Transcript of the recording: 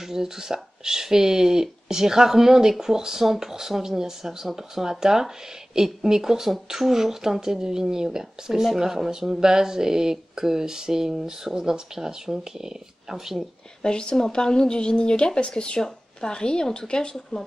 De tout ça. J'ai rarement des cours 100% Vinyasa ou 100% Hatha, et mes cours sont toujours teintés de Viniyoga, parce que c'est ma formation de base et que c'est une source d'inspiration qui est infinie. Bah justement, parle-nous du Viniyoga, parce que sur Paris, en tout cas, je trouve qu'on en